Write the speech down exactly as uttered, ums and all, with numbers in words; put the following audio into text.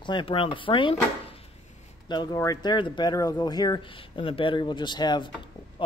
Clamp around the frame. That'll go right there. The battery will go here, and the battery will just have